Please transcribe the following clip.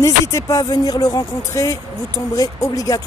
N'hésitez pas à venir le rencontrer, vous tomberez obligatoirement.